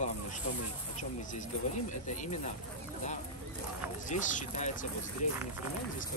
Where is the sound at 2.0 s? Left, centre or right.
Left.